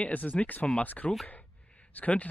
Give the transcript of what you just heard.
Es ist nichts vom Masskrug. Es könnte